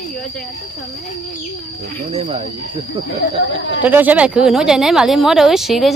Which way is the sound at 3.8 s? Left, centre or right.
Centre.